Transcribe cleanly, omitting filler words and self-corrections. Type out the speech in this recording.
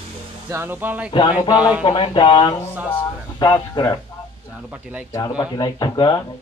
Jangan lupa like, Jangan lupa like, komen, dan subscribe. Jangan lupa di like. Jangan lupa di like juga.